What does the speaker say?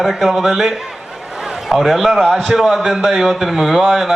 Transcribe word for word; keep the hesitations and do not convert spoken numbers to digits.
ಕಾರ್ಯಕ್ರಮದಲ್ಲಿ ಅವರೆಲ್ಲರ ಆಶೀರ್ವಾದದಿಂದ ಇವತ್ತು ನಿಮ್ಮ ವಿವಾಹ.